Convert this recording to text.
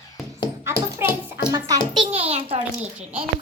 അപ്പോൾ ഫ്രണ്ട്സ്, അമ്മ കട്ടിങ് ചെയ്യാൻ തുടങ്ങിയിട്ടുണ്ട്.